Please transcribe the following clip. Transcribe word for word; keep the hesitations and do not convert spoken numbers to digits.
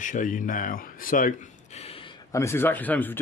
Show you now. So, and it's exactly the same as we've